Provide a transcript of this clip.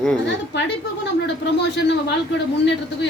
அதாவது படிப்புக்கும் நம்மளோட ப்ரொமோஷன், நம்ம வாழ்க்கையோட முன்னேற்றத்துக்கும்.